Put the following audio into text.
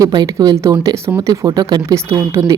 బయటకు వెళ్తూ ఉంటే సుమతి ఫోటో కనిపిస్తూ ఉంటుంది.